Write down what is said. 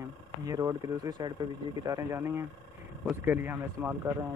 ये रोड की दूसरी साइड पे बिजली की तारें जानी हैं, उसके लिए हम इस्तेमाल कर रहे हैं।